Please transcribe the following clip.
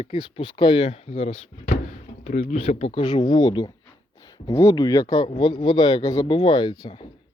Який спускає, зараз пройдуся, покажу воду. Вода, яка забивається.